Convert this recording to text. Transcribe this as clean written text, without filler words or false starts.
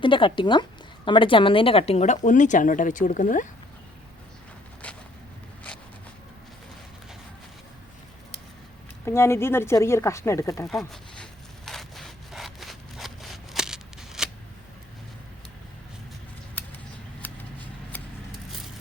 ഇതിന്റെ കട്ടിങ്ങും നമ്മുടെ ജമന്തിന്റെ കട്ടിങ്ങും കൂടെ ഒന്നിച്ചാണ് കേട്ടോ വെച്ച് കൊടുക്കുന്നത്. അപ്പം ഞാൻ ഇതിൽ നിന്നൊരു ചെറിയൊരു കഷ്ണം എടുക്കട്ടെ കേട്ടോ.